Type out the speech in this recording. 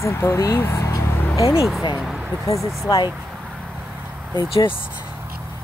Believe anything because it's like they just